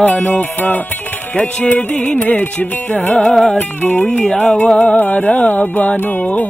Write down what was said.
Banofa. Keçê dînê çi bi te hat bûyî ewara banofa.